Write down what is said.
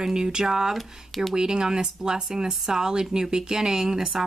A new job. You're waiting on this blessing, this solid new beginning, this